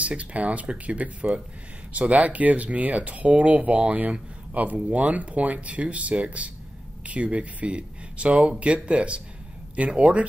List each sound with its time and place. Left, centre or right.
0.0 s speech: right